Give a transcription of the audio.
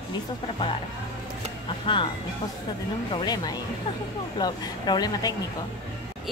Listos para pagar. Ajá, mi esposo está teniendo un problema ahí. Un problema técnico.